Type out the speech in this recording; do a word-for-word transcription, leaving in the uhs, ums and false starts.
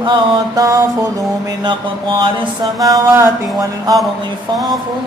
أن تنفذوا من أقطار السماوات والأرض فانفذوا.